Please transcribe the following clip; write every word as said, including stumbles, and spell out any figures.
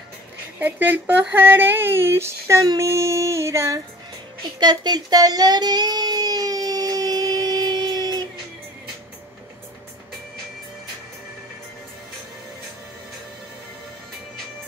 Etel poharei ishtamira, ikatil talari.